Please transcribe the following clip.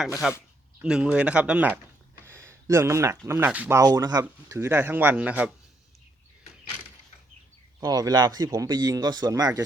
นะครับหนึ่งเลยนะครับ น้ำหนัก เรื่องน้ำหนัก น้ำหนักเบานะครับ ถือได้ทั้งวันนะครับ ก็เวลาที่ผมไปยิงก็ส่วนมากจะ